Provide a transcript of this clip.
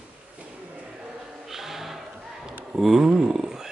Ooh.